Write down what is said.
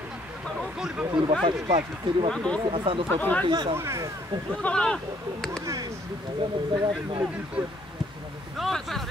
Kurwa, patrz, patrz, Cyryła tutaj, a sam dostał piłkę i sam.